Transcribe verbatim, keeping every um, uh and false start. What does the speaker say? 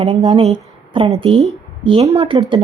అనగానే, ప్రణతి ఏం మాట్లాడుతున్నావు?